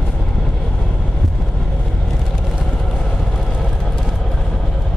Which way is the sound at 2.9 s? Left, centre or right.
Centre.